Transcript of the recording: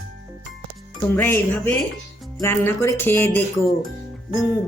তোমরা এইভাবে রান্না করে খেয়ে দেখো।